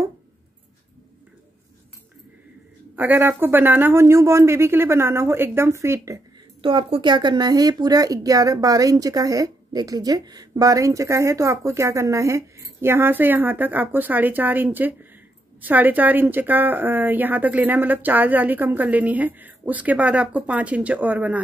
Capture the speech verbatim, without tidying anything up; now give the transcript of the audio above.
अगर आपको बनाना हो, new born baby के लिए बनाना हो एकदम फिट, तो आपको क्या करना है, ये पूरा ग्यारह बारह इंच का है, देख लीजिए बारह इंच का है। तो आपको क्या करना है, यहाँ से यहाँ तक आपको साढ़े चार इंच साढ़े चार इंच का यहाँ तक लेना है, मतलब चार जाली कम कर लेनी है। उसके बाद आपको पाँच इंच और बनाना।